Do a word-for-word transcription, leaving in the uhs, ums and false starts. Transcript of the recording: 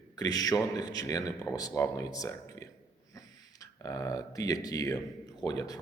Крещених членів православної церкви. Е, Ті, які ходять.